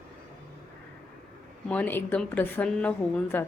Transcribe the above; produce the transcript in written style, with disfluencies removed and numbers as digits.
मन एकदम प्रसन्न होऊन जातं.